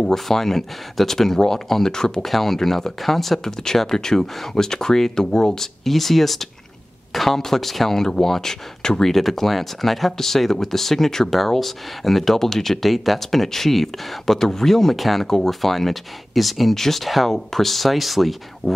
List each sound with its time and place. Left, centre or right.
0.1 s speech: centre
2.2 s speech: centre
3.4 s speech: centre
12.8 s speech: centre
15.0 s speech: centre
15.2 s speech: centre